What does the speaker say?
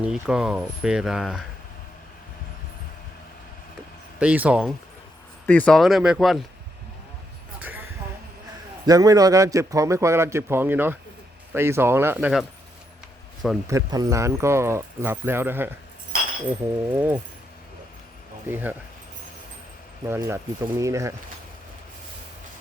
นี้ก็เวลา ตี 2ตี 2เนี่ยแม่ควัน ยังไม่นอนกำลังเก็บของแม่ควันกำลังเก็บของอยู่เนาะ ตี 2แล้วนะครับ ส่วนเพชรพันล้านก็หลับแล้วนะฮะ โอ้โห นี่ฮะ นอนหลับอยู่ตรงนี้นะฮะ